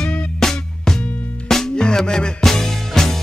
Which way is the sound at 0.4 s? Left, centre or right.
Centre.